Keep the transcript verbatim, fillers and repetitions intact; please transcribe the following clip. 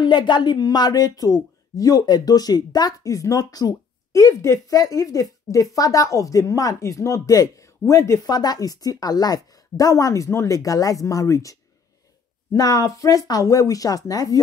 Legally married to Yul Edochie. That is not true. If the if the, the father of the man is not there when the father is still alive, that one is not legalized marriage. Now, friends and well-wishers, now.